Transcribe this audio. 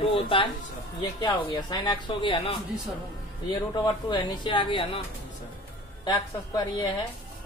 To होता है। ये क्या हो गया? साइन एक्स हो गया ना? जी सर। ये √2 है, नीचे आ गया ना? एक्स स्क्वायर ये है।